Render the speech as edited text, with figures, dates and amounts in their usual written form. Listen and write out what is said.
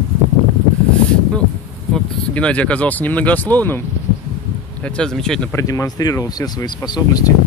Ну, вот Геннадий оказался немногословным, хотя замечательно продемонстрировал все свои способности.